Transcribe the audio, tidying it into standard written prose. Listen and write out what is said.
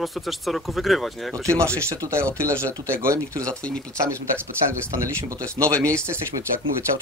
Prostu też co roku wygrywać, nie? Jak to się No ty masz mówi. jeszcze tutaj o tyle, że tutaj gołębnik, który za twoimi plecami jest, my tak specjalnie tutaj stanęliśmy, bo to jest nowe miejsce, jesteśmy, jak mówię, cały